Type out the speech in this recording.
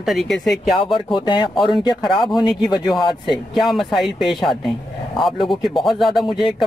तरीके से क्या वर्क होते हैं और उनके ख़राब होने की वजूहात से क्या मसाइल पेश आते हैं। आप लोगों के बहुत ज़्यादा मुझे।